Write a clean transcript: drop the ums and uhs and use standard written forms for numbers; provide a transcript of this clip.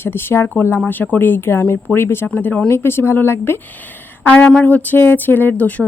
সাথে শেয়ার করলাম। আশা করি এই গ্রামের পরিবেশ আপনাদের অনেক বেশি ভালো লাগবে। আর আমার হচ্ছে ছেলের দোসর।